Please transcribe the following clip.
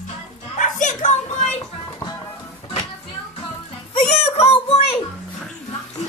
That's it, Cowboy! For you, Cowboy!